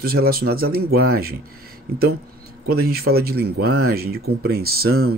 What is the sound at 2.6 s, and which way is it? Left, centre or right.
Speech, right.